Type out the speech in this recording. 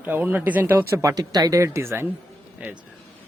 এটা ওড়নার ডিজাইনটা হচ্ছে বাটিক টাইডাইয়ের ডিজাইন। এই যে।